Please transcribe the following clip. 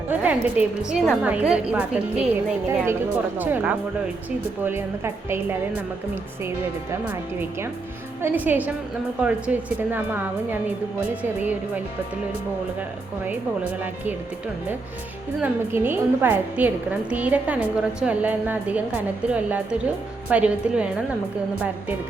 ഒരു 2 ടേബിൾ ഇനി സ്പൂൺ നമുക്ക് ഇത് ഫില്ല് ചെയ്യുന്നത് എങ്ങനെയാണെന്ന് കുറച്ച് വെള്ളം കൂടെ ഒഴിച്ച് ഇതുപോലെ ഒന്ന് കട്ടയില്ലാതെ നമുക്ക് മിക്സ് ചെയ്തെടുത്ത് മാറ്റി വയ്ക്കാം. അതിനുശേഷം നമ്മൾ കുഴച്ച് വെച്ചിരുന്ന ആ മാവ് ഞാൻ ഇതുപോലെ ചെറിയൊരു വലിപ്പത്തിലൊരു ബോളുകൾ കുറേ ബോളുകളാക്കി എടുത്തിട്ടുണ്ട്. ഇത് നമുക്കിനി ഒന്ന് പരത്തിയെടുക്കണം. തീരെ കനം കുറച്ചും അല്ല, എന്നാൽ അധികം കനത്തിലും അല്ലാത്തൊരു പരുവത്തിൽ വേണം നമുക്കൊന്ന് പരത്തിയെടുക്കാൻ.